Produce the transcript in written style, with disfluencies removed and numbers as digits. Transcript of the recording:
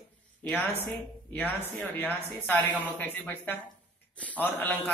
यहाँ से, यहाँ से और यहाँ से सारे गमा कैसे बजता है और अलंकार।